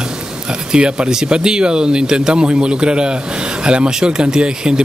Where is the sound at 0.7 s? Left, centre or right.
Right.